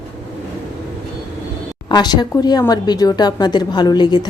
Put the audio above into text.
আশা করি আমার ভিডিওটা আপনাদের ভালো লেগে।